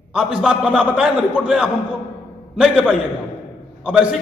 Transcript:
आप इस बात पर हमें बताएं ना, रिपोर्ट दें आप हमको, नहीं दे पाइएगा। अब ऐसी।